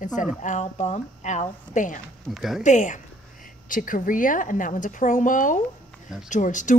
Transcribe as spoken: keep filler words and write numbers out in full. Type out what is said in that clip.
Instead of album, Al Bam. Okay. Bam. Chick Corea, and that one's a promo. That's George.